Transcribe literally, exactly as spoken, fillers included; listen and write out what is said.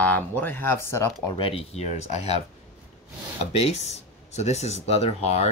Um, what I have set up already here is I have a base. So this is leather hard.